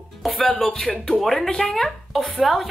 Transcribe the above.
Ofwel loopt je door in de gangen, ofwel